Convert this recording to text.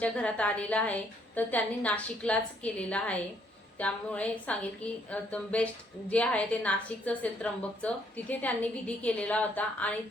घरात आलेला आहे, तर त्यांनी नाशिकलाच केलेला आहे. त्यामुळे सांगेल की बेस्ट जे आहे ते नाशिकचं असेल, त्र्यंबकचं, तिथे त्यांनी विधी केलेला होता आणि.